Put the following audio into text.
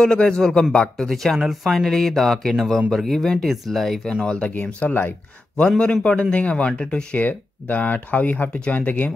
Hello guys, welcome back to the channel. Finally, the Arcade Nuremberg event is live and all the games are live. One more important thing I wanted to share, that how you have to join the game.